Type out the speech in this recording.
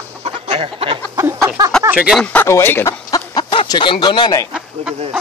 Chicken, awake. Chicken. Chicken, go night-night. Look at this.